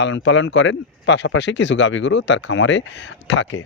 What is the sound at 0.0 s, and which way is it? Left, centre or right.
A man's voice, left.